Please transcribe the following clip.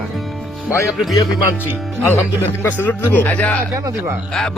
ভাই, আপনি বিএপি মানছি, আলহামদুলিল্লাহ। তিনবার স্যালুট দিব। আচ্ছা। কেন দিবা?